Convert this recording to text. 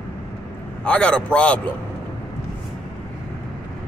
I got a problem.